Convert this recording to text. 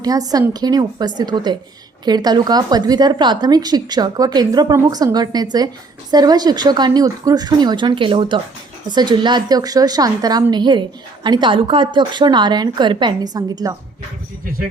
मोठ्या संख्येने उपस्थित होते. खेड तालुका पदवीधर प्राथमिक शिक्षक व केंद्रप्रमुख संघटनेचे सर्व शिक्षकांनी उत्कृष्ट नियोजन केलं होतं, असं जिल्हा अध्यक्ष शांताराम नेहेरे आणि तालुका अध्यक्ष नारायण करपे यांनी सांगितलं. चषक.